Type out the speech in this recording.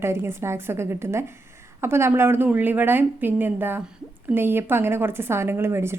ആയിരിക്കും സ്നാക്സൊക്കെ കിട്ടുന്നത്. അപ്പോൾ നമ്മളവിടുന്ന് ഉള്ളിവടയും പിന്നെന്താ നെയ്യപ്പം അങ്ങനെ കുറച്ച് സാധനങ്ങൾ മേടിച്ചിട്ടുണ്ട്.